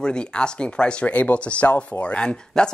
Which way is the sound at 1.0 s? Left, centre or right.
Left.